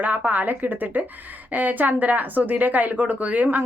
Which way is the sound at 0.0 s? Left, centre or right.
Right.